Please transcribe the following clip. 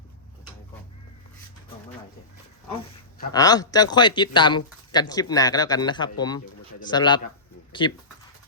กล้องเมื่อไหร่เจ๊ เอา เอาจังค่อยติดตามกันคลิปหน้ากันแล้วกันนะครับผมสำหรับคลิป